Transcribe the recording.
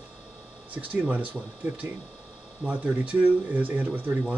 16 minus 1, 15. Mod 32 is AND it with 31,